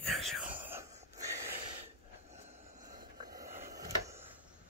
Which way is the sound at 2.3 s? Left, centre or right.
Right.